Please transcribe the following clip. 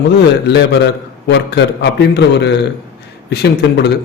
போது labourer, worker அப்படின்ற ஒரு விஷயம் தென்படுது.